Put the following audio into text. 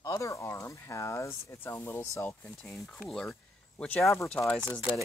Other arm has its own little self-contained cooler, which advertises that